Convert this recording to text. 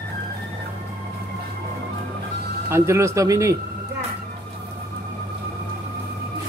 Angelus Domini.